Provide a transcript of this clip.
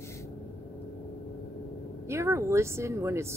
You ever listen when it's